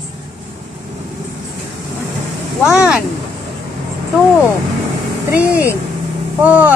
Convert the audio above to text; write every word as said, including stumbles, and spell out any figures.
One, two, three, four.